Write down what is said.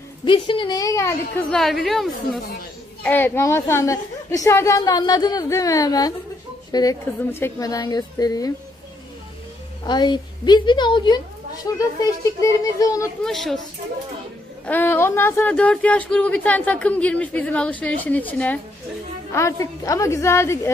Biz şimdi neye geldik kızlar biliyor musunuz? Evet, Mama San'da. Dışarıdan da anladınız değil mi hemen? Şöyle kızımı çekmeden göstereyim. Ay, biz bir de o gün şurada seçtiklerimizi unutmuşuz. Ondan sonra 4 yaş grubu bir tane takım girmiş bizim alışverişin içine. Artık ama güzeldi.